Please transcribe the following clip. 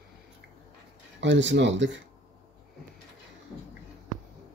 Aynısını aldık.